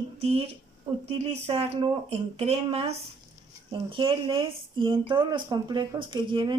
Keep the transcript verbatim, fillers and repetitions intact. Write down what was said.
Permitir utilizarlo en cremas, en geles y en todos los complejos que lleven.